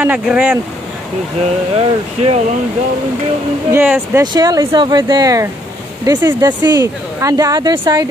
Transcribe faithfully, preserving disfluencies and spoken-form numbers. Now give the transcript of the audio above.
Nag-rent. Is uh, our Shell owns all them buildings? Yes, the Shell is over there. This is the sea. And the other side.